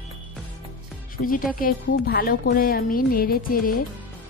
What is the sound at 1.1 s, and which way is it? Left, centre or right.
Speech, left.